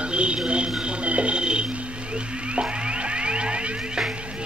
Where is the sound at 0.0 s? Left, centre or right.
Right.